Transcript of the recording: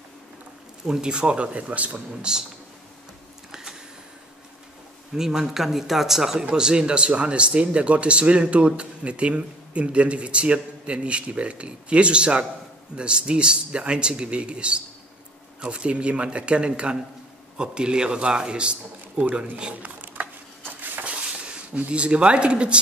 Und die fordert etwas von uns. Niemand kann die Tatsache übersehen, dass Johannes den, der Gottes Willen tut, mit dem identifiziert, der nicht die Welt liebt. Jesus sagt, dass dies der einzige Weg ist, auf dem jemand erkennen kann, ob die Lehre wahr ist oder nicht. Und diese gewaltige Beziehung